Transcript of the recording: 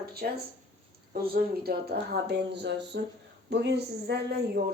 Yapacağız. Uzun videoda haberiniz olsun. Bugün sizlerle.